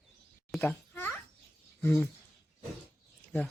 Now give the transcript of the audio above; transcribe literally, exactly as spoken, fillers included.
કા હમ.